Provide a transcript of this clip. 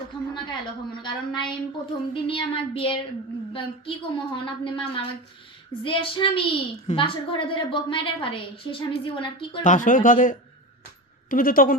খামো না, কাইলো খামো না, কারণ নাইম প্রথম দিনই আমার বিয়ের কি কমো হন আপনি মামা, আমার যে স্বামী বাসর ঘরে ধরে বক মাইরার পারে সে স্বামী জীবন আর কি করবে না পারে। বাসর ঘরে তুমি তো তখন।